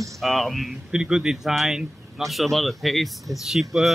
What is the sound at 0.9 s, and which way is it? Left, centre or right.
Speech, centre.